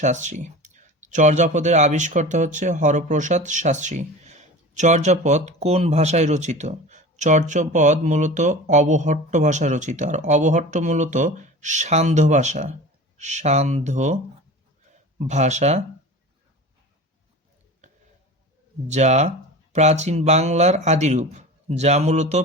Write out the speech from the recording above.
শাস্ত্রী। চর্যাপদের আবিষ্কর্তা হচ্ছে হরপ্রসাদ শাস্ত্রী। চর্যাপদ কোন ভাষায় রচিত? চর্যাপদ মূলত অবহট্ট ভাষায় রচিত, আর অবহট্ট মূলত সান্ধ্য ভাষা, সান্ধ্য ভাষা, যা প্রাচীন বাংলার আদিরূপ, যা মূলত